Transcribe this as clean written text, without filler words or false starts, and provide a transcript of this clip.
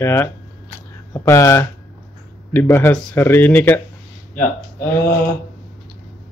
Ya, apa dibahas hari ini, Kak? Ya.